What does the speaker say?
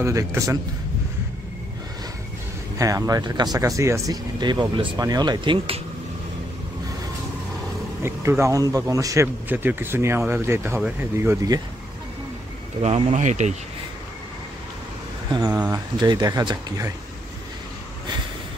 দেখতেছেন, হ্যাঁ আমরা এটার কাছাকাছি আছি। এটাই পাবলো এসপানিওল I think. একটু রাউন্ড বা কোনো শেপ জাতীয় কিছু নিয়ে আমাদের যেতে হবে এদিকে ওদিকে, তবে আমার মনে হয় এটাই। যাই দেখা যাক কি হয়।